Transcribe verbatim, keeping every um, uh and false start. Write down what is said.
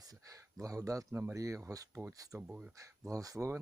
Благодатна Марія, Господь з тобою, благословенна.